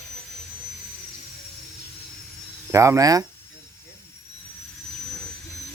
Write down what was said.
ชามนะ.